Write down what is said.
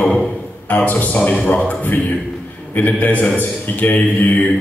Out of solid rock for you. In the desert, he gave you